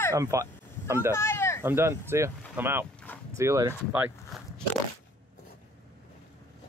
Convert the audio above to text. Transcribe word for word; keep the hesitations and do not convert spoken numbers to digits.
I'm fine. I'm done. I'm done. See ya. I'm out. See you later. Bye.